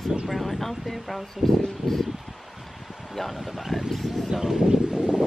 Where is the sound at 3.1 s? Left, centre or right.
Centre.